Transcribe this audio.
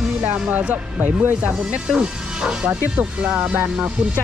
Huy làm rộng 70 dài 1m4. Và tiếp tục là bàn khuôn chạy.